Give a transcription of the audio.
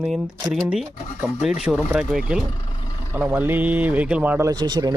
తిరిగింది. Complete showroom track vehicle. మనం మళ్ళీ వెహికల్ మోడల్ వచ్చేసి రెండు.